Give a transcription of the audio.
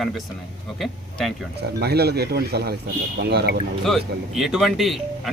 కనిపిస్తున్నాయి. Okay, thank you అండి. Sir, మహిళలకు ఎటువంటి సలహాలు ఇస్తారు సార్ బంగారు ఆభరణాలు సో ఎటువంటి